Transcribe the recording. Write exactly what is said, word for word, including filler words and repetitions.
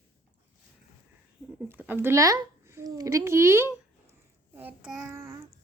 আব্দুল্লাহ, এটা কি? এটা।